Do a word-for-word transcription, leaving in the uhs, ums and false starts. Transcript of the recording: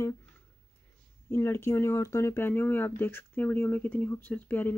हैं। इन लड़कियों ने, औरतों ने पहने हुए, आप देख सकते हैं वीडियो में कितनी खूबसूरत प्यारी।